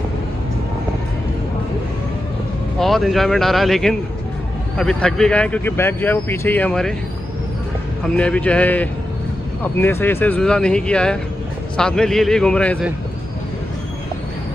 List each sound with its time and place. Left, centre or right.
2.8 s speech: centre
8.2 s speech: centre